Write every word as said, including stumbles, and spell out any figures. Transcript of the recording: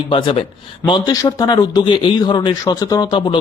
বাজাবেন। মন্তেশ্বর থানার উদ্যোগে এই ধরনের সচেতনতামূলক।